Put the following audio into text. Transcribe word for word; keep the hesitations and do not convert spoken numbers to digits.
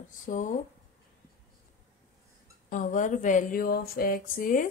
So our value of x is.